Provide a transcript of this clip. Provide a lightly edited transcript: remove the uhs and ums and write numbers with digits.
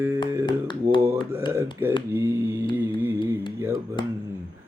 ஓதற்கரியவன்.